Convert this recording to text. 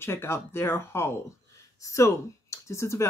Check out their haul. So this is